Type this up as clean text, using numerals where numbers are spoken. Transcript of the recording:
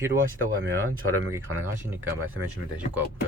필요하시다고 하면 저렴하게 가능하시니까 말씀해 주시면 되실 것 같고요.